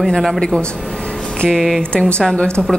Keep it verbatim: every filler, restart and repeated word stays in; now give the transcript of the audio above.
Inalámbricos que estén usando estos protocolos.